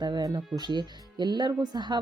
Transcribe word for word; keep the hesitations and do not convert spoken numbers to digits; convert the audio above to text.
ಅನ್ನೋ ಖುಷಿ ಎಲ್ಲರಿಗೂ ಸಹ.